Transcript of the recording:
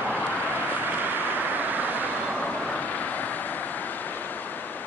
(no speech)